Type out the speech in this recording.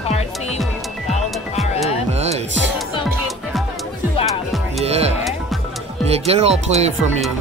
Car scene where you can follow the car up. Oh, nice. Just don't get too out. Yeah. Yeah, get it all playing for me.